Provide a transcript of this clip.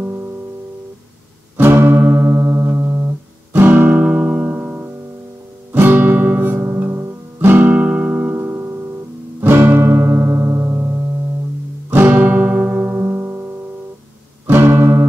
(no speech)